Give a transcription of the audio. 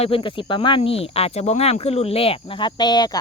เพิ่นก็สิประมาณนี้อาจจะบ่งามคือรุ่นแรกนะคะ แต่ก็